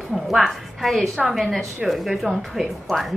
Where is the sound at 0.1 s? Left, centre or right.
Centre.